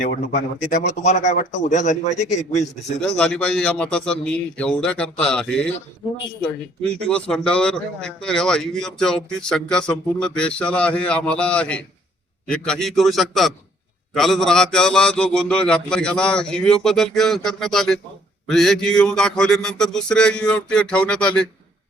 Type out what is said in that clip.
निवडणुकांवरती. त्यामुळे तुम्हाला काय वाटतं, उद्या झाली पाहिजे की 21 डिसेंबर? उद्या झाली पाहिजे या मताचा मी एवढ्या करता आहे. 21 दिवस म्हणल्यावर एकतर यावा ईव्हीएमच्या बाबतीत शंका संपूर्ण देशाला आहे, आम्हाला आहे. हे काही करू शकतात. कालच राहत्याला जो गोंधळ घातला गेला, ईव्हीएम बदल करण्यात आले, म्हणजे एक ईव्हीएम दाखवले, नंतर दुसरे ईव्हीएम ते ठेवण्यात आले.